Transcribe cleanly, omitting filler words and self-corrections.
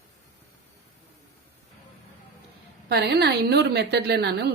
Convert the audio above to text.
பாருங்க, நான் இன்னொரு மெத்தட்ல நான்.